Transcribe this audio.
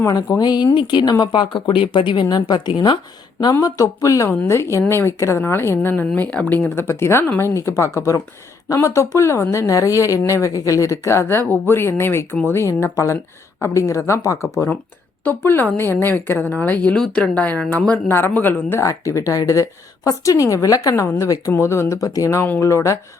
வணக்கங்க. இன்றைக்கி நம்ம பார்க்கக்கூடிய பதிவு என்னன்னு பார்த்தீங்கன்னா, நம்ம தொப்புளில் வந்து எண்ணெய் வைக்கிறதுனால என்ன நன்மை அப்படிங்கிறத பற்றி தான் நம்ம இன்றைக்கி பார்க்க போகிறோம். நம்ம தொப்புளில் வந்து நிறைய எண்ணெய் வகைகள் இருக்குது. அதை ஒவ்வொரு எண்ணெய் வைக்கும்போது என்ன பலன் அப்படிங்கிறத தான் பார்க்க போகிறோம். தொப்புளில் வந்து எண்ணெய் வைக்கிறதுனால 72,000 நரம்புகள் வந்து ஆக்டிவேட் ஆகிடுது. ஃபஸ்ட்டு நீங்கள் விளக்கெண்ணெய் வந்து வைக்கும்போது வந்து பார்த்திங்கன்னா உங்களோட